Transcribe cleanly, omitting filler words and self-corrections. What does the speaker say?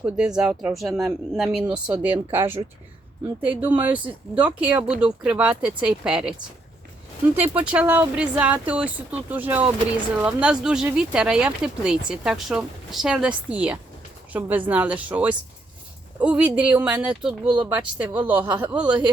Куди завтра вже на -1 кажуть. Ну, та й думаю, доки я буду вкривати цей перець. Ну, ти почала обрізати, ось тут уже обрізала. В нас дуже вітер, а я в теплиці, так що шелест є, щоб ви знали, що ось у відрі у мене тут було, бачите, волога. Вологи.